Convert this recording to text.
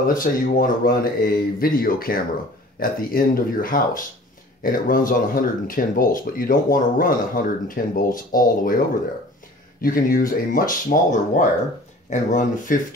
Let's say you want to run a video camera at the end of your house and it runs on 110 volts, but you don't want to run 110 volts all the way over there. You can use a much smaller wire and run 15.